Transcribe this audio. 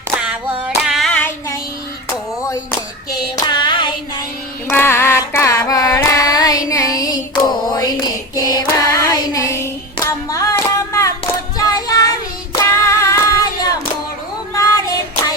કાવડાય નહીં, કોઈને કહેવાય નહીં. વા કાવડાય નહીં, કોઈને કહેવાય નહીં. કમરમાં મોચાઈ આવી જાય, મોડું મારે.